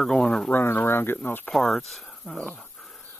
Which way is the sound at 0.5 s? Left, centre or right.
Left.